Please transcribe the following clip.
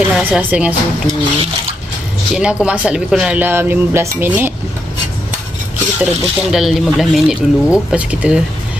Kena rasa-rasa dengan sudu. Okay, ni aku masak lebih kurang dalam 15 minit. Okay, kita rebuskan dalam 15 minit dulu. Lepas tu kita